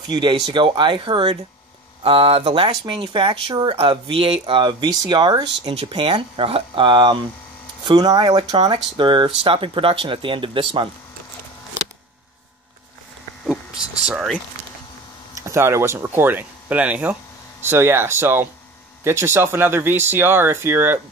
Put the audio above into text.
Few days ago, I heard the last manufacturer of VCRs in Japan, Funai Electronics, they're stopping production at the end of this month. Oops, sorry. I thought I wasn't recording. But anywho, so yeah, so get yourself another VCR if you're